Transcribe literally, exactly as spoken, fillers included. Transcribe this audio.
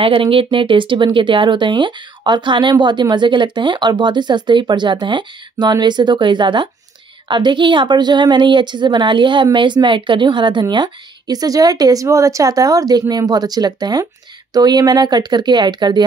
करेंगे, इतने टेस्टी बन के तैयार होते हैं और खाने में बहुत ही मज़े के लगते हैं और बहुत ही सस्ते भी पड़ जाते हैं, नॉन वेज से तो कहीं ज़्यादा। अब देखिए यहाँ पर जो है मैंने ये अच्छे से बना लिया है। अब मैं इसमें ऐड कर रही हूँ हरा धनिया। इससे जो है टेस्ट भी बहुत अच्छा आता है और देखने में बहुत अच्छे लगते हैं। तो ये मैंने कट करके ऐड कर दिया।